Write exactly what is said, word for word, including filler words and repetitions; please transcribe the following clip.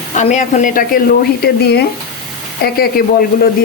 আমি এখন এটাকে লো হিটে দিয়ে একে একে বলগুলো দিয়ে।